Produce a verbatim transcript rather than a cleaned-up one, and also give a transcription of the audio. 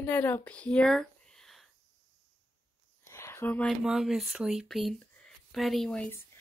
It up here where my mom is sleeping. But anyways.